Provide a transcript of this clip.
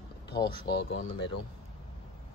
Porsche logo in the middle.